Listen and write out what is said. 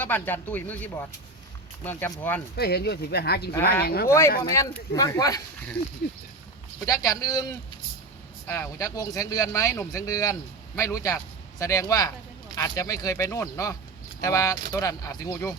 ก็บ้านจันตุ้ยมือคีย์บอร์ด เมืองจำพร เคยเห็นอยู่สิไปหากินขี้ม้าแหง โอ้ยบ่แม่นฟังก่อน หูจักจันอึง หูจักวงแสงเดือนไหมหนุ่มแสงเดือน ไม่รู้จักแสดงว่าอาจจะไม่เคยไปนู่นเนาะแต่ว่าตัวนั้นอาจสิงูอยู่